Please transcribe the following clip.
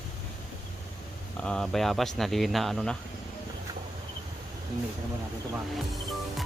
Bayabas na di na ano na. Linisin naman natin ito mga.